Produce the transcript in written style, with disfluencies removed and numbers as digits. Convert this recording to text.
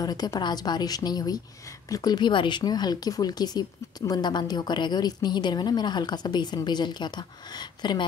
हो रहे थे, पर आज बारिश नहीं हुई, बिल्कुल भी बारिश नहीं हुई, हल्की फुल्की सी बूंदाबांदी होकर रह गई। और इतनी ही देर में ना मेरा हल्का सा बेसन भी जल गया था। फिर मैं।